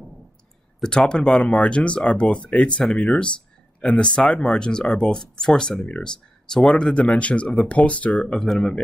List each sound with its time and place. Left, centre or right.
0.8 s speech: centre